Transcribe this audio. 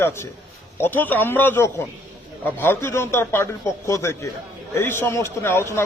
আছে। অথচ আমরা যখন ভারতীয় জনতা পার্টির পক্ষ থেকে এই সমস্ত নিয়ে আলোচনা।